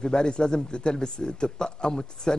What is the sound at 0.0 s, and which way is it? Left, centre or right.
Speech, left.